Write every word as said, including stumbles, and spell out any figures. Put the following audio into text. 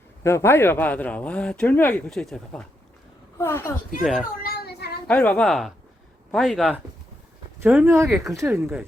야, 바위 봐봐, 아들아. 와, 절묘하게 걸쳐 있잖아. 봐봐. 와. 이게. 올라오는 사람. 바위 봐봐. 바위가 절묘하게 걸쳐 있는 거야.